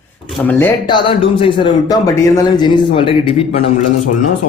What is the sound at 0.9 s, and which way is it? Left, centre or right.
Speech, left.